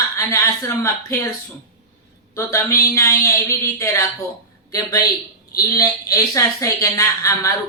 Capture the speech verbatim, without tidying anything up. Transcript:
અને આશ્રમમાં ફેર શું? તો તમે એના અહીંયા એવી રીતે રાખો કે ભાઈ, એને અહેસાસ થાય કે ના, આ મારું.